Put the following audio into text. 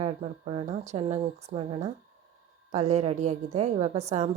Add ಮಾಡ್ಕೊಳ್ಳೋಣ. ಚೆನ್ನಾಗಿ mix ಮಾಡೋಣ. ಪಲ್ಯ ರೆಡಿಯಾಗಿದೆ. ಇವಾಗ ಸಾಂಬಾರು.